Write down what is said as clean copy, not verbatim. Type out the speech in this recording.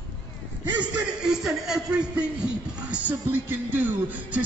He's done everything he possibly can do to